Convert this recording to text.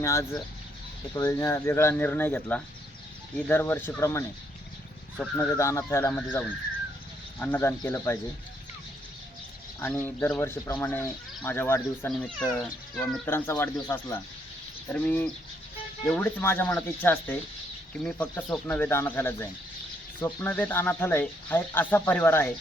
मी आज एक वेगळा निर्णय घेतला की दरवर्षीप्रमाणे स्वप्नवेध अनाथालयामध्ये जाऊन अन्नदान केलं पाहिजे आणि दरवर्षीप्रमाणे माझ्या वाढदिवसानिमित्त किंवा मित्रांचा वाढदिवस असला तर मी एवढीच माझ्या मनात इच्छा असते की मी फक्त स्वप्नवेध अनाथालयात जाईन. स्वप्नवेध अनाथालय हा एक असा परिवार आहे.